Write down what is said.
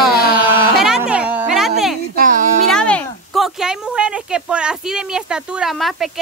Espérate, espérate. Mira, ve, que hay mujeres que por así de mi estatura más pequeña.